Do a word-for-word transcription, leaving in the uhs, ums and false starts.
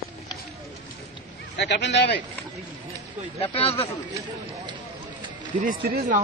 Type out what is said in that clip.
হ্যাঁ, ক্যাপ্টেন দাঁড়াবে, ক্যাপ্টেন আসবে শুধু। তিরিশ তিরিশ না।